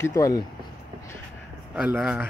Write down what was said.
Poquito a la